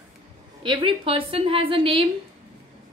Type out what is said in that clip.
Every person has a name.